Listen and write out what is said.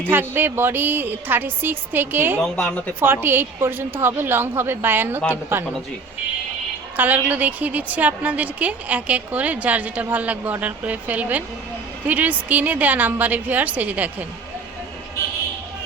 থাকবে বডি 36 থেকে লং 52 53। 48 পর্যন্ত হবে, লং হবে 52 53। জি। কালারগুলো দেখিয়ে দিচ্ছি আপনাদেরকে এক এক করে, যার যেটা ভালো লাগবে অর্ডার করে ফেলবেন ভিডিওর স্ক্রিনে দেওয়া নাম্বারে। ভিউয়ার্স, এই যে দেখেন।